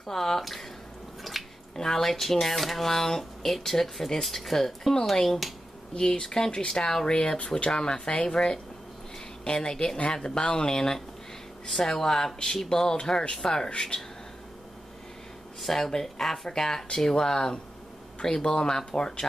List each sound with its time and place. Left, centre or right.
0.0 s speech: centre
1.3 s drip: centre
1.8 s speech: centre
5.9 s speech: centre
15.6 s speech: centre